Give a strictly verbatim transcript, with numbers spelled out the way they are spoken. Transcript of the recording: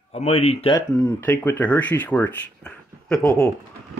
I might eat that and take with the Hershey squirts. Oh.